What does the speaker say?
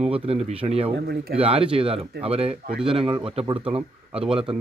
സമൂഹത്തിന് തന്നെ ഭീഷണിയാവും. ഇത് ആര് ചെയ്താലും അവരെ പൊതുജനങ്ങൾ ഒറ്റപ്പെടുത്തണം. അതുപോലെ തന്നെ.